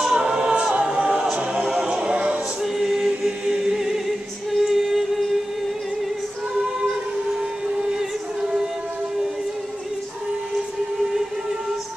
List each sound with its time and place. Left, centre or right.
0.1 s a capella: centre
1.3 s music: right
2.6 s choir: centre
3.1 s a capella: centre
4.6 s a sound: centre